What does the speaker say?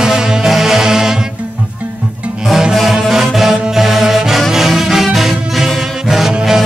(no speech)